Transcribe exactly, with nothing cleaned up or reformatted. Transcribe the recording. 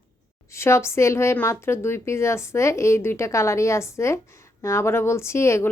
সব সেল হয়ে মাত্র দুই পিস আছে, এই দুইটা কালারই আছে। আবারও বলছি, এগুলো।